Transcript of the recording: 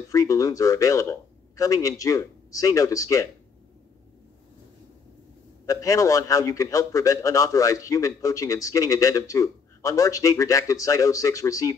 Free balloons are available. Coming in June. Say no to skin. A panel on how you can help prevent unauthorized human poaching and skinning. Addendum 2. On March date redacted Site 06 received.